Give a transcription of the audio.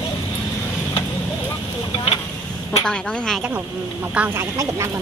Một con này con thứ hai chắc một con xài chắc mấy chục năm rồi.